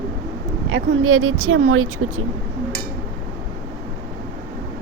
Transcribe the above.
এখন দিয়ে দিচ্ছে মরিচ কুচি।